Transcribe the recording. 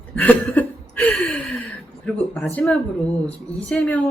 그리고 마지막으로 이재명